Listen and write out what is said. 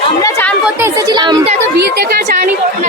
আমরা চান করতে এসেছিলাম, কিন্তু এত ভিড় দেখে আর চানই করবো না।